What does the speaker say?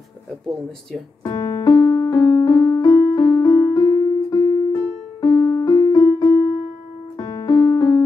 Полностью.